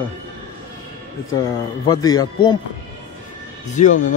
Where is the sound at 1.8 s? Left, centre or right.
Centre.